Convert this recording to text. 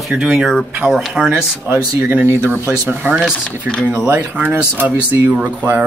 If you're doing your power harness, obviously you're going to need the replacement harness. If you're doing the light harness, obviously you require